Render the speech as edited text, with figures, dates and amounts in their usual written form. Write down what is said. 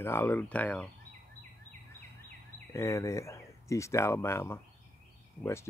In our little town in East Alabama, West.